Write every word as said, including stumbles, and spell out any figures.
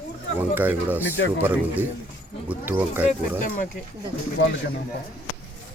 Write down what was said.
వంకాయ కూడా సూపర్గా ఉంది, గుత్తి వంకాయ కూర. వాళ్ళకేనా?